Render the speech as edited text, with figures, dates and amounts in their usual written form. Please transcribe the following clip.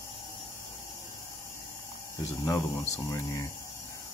There's another one somewhere in here.